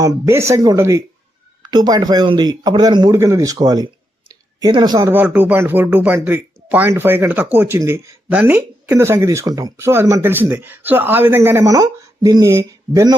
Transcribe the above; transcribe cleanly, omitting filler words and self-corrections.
Base సంఖ్య ఉంటుంది, 2.5 ఉంది, అప్పుడు దాన్ని 3 కింద తీసుకోవాలి. ఏదైనా సందర్భాలు 2.4, 2.3, 0.5 కంటే తక్కువ వచ్చింది, దాన్ని కింద సంఖ్య తీసుకుంటాం. సో అది మనకు తెలిసిందే. సో ఆ విధంగానే మనం దీన్ని భిన్న.